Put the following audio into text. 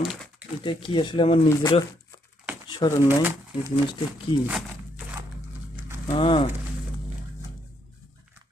এটা কি আসলে আমার নিজেরও স্মরণ নাই এই জিনিসটা কি। হ্যাঁ।